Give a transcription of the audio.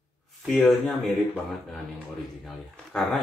Feel-nya mirip banget dengan yang original ya. Karena